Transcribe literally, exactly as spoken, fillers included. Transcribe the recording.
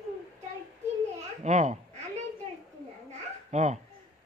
ತೊಳ್ತೀನಿ. ಹಾಂ. ಆಮೇಲೆ ತೊಳ್ತೀನಿ. ಹಾಂ.